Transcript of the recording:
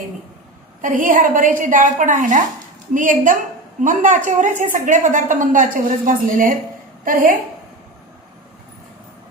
मी. तर ही हरभऱ्याची डाळ पण आहे ना, मी एकदम मंद आचेवरच हे सगळे पदार्थ मंद आचेवरच भाजलेले आहेत. तर हे.